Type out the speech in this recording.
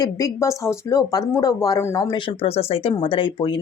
Big boss హౌస్లో 13వ వారం nomination process అయితే మొదలైపోయింది.